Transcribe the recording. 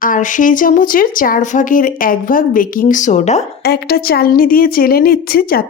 আর সেই চামচের 4 ভাগের 1 ভাগ বেকিং সোডা। একটা চালনি দিয়ে চেলে নিচ্ছি যাতে